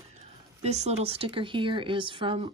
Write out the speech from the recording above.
This little sticker here is from